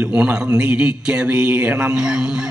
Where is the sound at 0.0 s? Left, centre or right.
Centre.